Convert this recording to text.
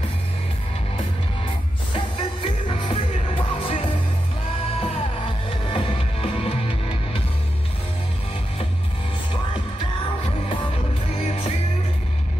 Set the demons free and watch him fly. Strike down the one who leads you.